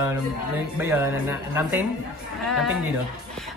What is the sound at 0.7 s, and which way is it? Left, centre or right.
A woman's voice, centre.